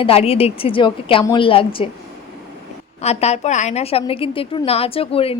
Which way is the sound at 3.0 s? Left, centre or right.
Left.